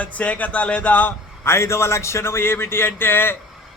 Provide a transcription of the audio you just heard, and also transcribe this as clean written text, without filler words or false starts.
ప్రత్యేకత లేదా ఐదవ లక్షణం ఏమిటి అంటే,